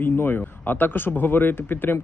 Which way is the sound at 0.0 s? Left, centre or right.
Left.